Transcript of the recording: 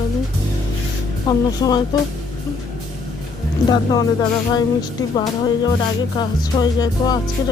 অন্য সময় তো তোমাদের দাদাভাই মিষ্টি বার হয়ে যাওয়ার আগে কাজ হয়ে যায়, তো আজকের।